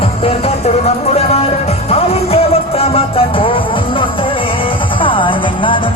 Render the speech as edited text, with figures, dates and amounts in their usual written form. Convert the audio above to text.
പേർക്കേട്ടൊരു നമ്മുടെ നാട് മാലിന്യമുക്തമാക്കാൻ പോകുന്നുണ്ടേ. കാഞ്ഞങ്ങാട്.